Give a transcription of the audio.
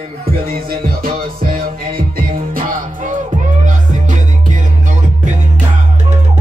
Phillies in the hood sell anything for pop. When I say Philly, get 'em, know the Philly die.